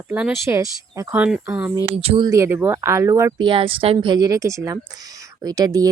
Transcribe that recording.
পাতলানো শেষ। এখন আমি ঝুল দিয়ে দেবো। আলু আর পেঁয়াজটা আমি ভেজে রেখেছিলাম, ওইটা দিয়ে।